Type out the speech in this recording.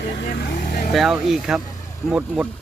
ไปเอาอีกครับ หมดหมด